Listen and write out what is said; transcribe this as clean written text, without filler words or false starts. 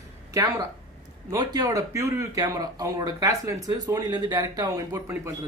Camera நோக்கியாவோட pure view camera, அவங்களோட cross lens சோனிலேருந்து டேரெக்டாக அவங்க இம்போர்ட் பண்ணி பண்ணுறது.